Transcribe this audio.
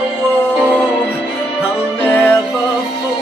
I'll never.